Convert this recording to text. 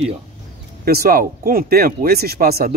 Ó. Pessoal, com o tempo, esse espaçador